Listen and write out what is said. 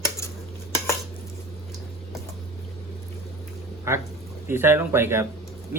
ผักที่ใส่ลงไปกับ